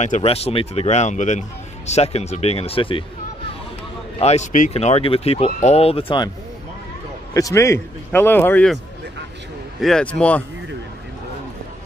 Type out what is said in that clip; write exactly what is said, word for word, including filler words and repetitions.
To wrestle me to the ground within seconds of being in the city. I speak and argue with people all the time. It's me. Hello, how are you? Yeah, it's moi. You doing in Bologna?